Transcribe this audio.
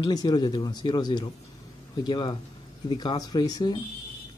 ரெண்டுலேயும் 0 சேர்த்துக்கணும், 0 0. ஓகேவா? இது காஸ்ட் ப்ரைஸு.